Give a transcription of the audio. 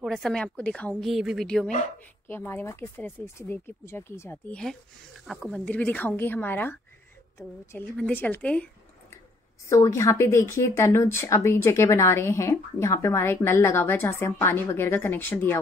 थोड़ा सा मैं आपको दिखाऊंगी ये भी वीडियो में कि हमारे वहाँ किस तरह से इष्ट देव की पूजा की जाती है। आपको मंदिर भी दिखाऊंगी हमारा। तो चलिए मंदिर चलते हैं। सो यहाँ पे देखिए तनुज अभी जगह बना रहे हैं। यहाँ पे हमारा एक नल लगा हुआ है जहाँ से हम पानी वगैरह का कनेक्शन दिया।